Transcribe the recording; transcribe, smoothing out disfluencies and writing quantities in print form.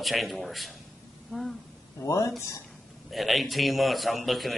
Change orders. Wow. What? In 18 months, I'm looking.